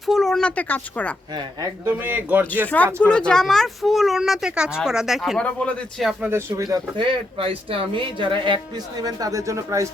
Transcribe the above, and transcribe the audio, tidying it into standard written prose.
ফুল ওড়নাতে কাজ করা। হ্যাঁ, একদমই গর্জিয়াস। সবগুলো জামার ফুল ওড়নাতে কাজ করা, দেখেন। আবারও বলে দিচ্ছি আপনাদের সুবিধার্থে প্রাইসটা, আমি যারা এক পিস নেবেন তাদের জন্য প্রাইস।